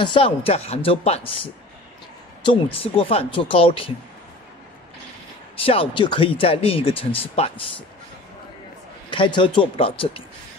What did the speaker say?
上午在杭州办事，中午吃过饭坐高铁，下午就可以在另一个城市办事。开车做不到这点。